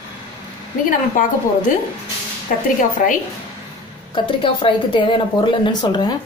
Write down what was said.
இன்றைக்கி நம்ம பார்க்க போகிறது கத்திரிக்காய் ஃப்ரை. கத்திரிக்காய் ஃப்ரைக்கு தேவையான பொருள் என்னன்னு சொல்கிறேன்.